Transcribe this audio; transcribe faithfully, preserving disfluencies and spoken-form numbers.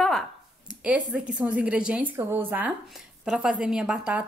Lá. Esses aqui são os ingredientes que eu vou usar pra fazer minha batata.